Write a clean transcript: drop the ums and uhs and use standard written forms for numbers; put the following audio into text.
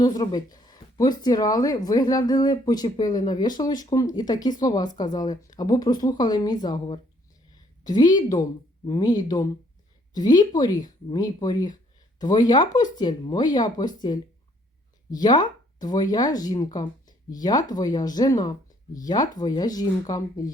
Зробити. Постирали, виглядали, почепили на вішалочку і такі слова сказали або прослухали мій заговор. Твій дом — мій дом, твій поріг — мій поріг, твоя постіль — моя постіль. Я твоя жінка, я твоя жена, я твоя жінка.